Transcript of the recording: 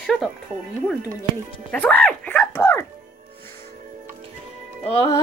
Shut up, Tony. You weren't doing anything. That's right! I got bored!